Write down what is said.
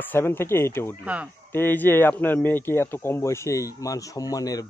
7 থেকে 8-এ উঠলো। হ্যাঁ। তো এই যে আপনার মেয়েকে এত কম বয়সে এই মান সম্মানের।